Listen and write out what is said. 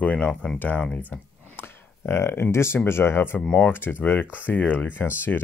Going up and down even. In this image, I have marked it very clearly. You can see it.